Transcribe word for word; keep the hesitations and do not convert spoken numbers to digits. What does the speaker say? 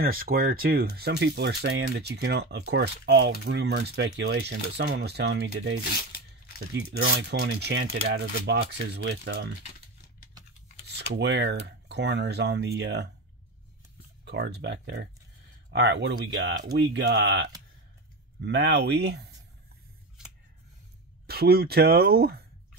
Are square too. Some people are saying that you can, of course, all rumor and speculation, but someone was telling me today that, that you, they're only pulling Enchanted out of the boxes with um, square corners on the uh, cards back there. All right, what do we got? We got Maui, Pluto,